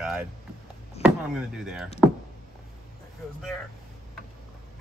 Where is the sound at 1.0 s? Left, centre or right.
Centre.